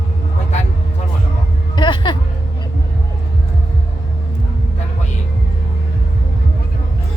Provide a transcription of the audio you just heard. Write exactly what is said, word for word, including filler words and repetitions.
ไปกันสนวดหรอบอก กันพอเอก